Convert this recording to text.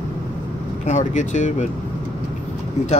Kind of hard to get to, but you can tie.